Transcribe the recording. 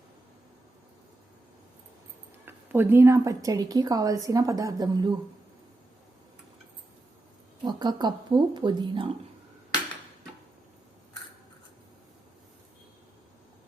పుదీనా పచ్చడికి కావలసిన పదార్థములు: 1 కప్పు పుదీనా.